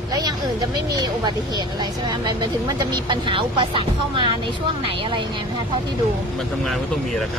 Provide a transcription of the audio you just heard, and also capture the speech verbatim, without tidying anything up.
แล้วอย่างอื่นจะไม่มีอุบัติเหตุอะไรใช่ไหมหมายถึงมันจะมีปัญหาอุปสรรคเข้ามาในช่วงไหนอะไรยังไงไหมคะเท่าที่ดู มันทำงานก็ต้องมีแหละครับ